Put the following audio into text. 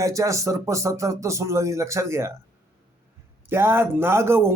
सर्पसत्रात सुरू झाली, लक्षात घ्या. त्या नाग.